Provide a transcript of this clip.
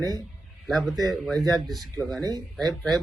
లేకపోతే వైజాగ్ డిస్ట్రిక్ట్లో కానీ ట్రైబల్.